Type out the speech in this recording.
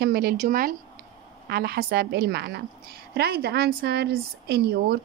كمل الجمل على حسب المعنى. Write the answers in your.